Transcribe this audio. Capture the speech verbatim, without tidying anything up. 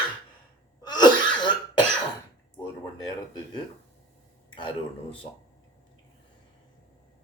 ஒரு மணி நேரத்துக்கு அறுபது நிமிஷம்.